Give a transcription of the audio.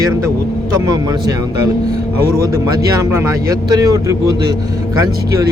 உயர்ந்த உத்தம மனுஷன் வந்தாலும் அவர் வந்து மத்தியானம்லாம் நான் எத்தனையோ ட்ரிப் வந்து கஞ்சிக்கு வழி.